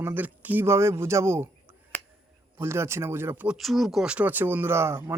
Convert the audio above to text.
আপনাদের কীভাবে বোঝাবো বলতে পারছি না বন্ধুরা, প্রচুর কষ্ট হচ্ছে বন্ধুরা।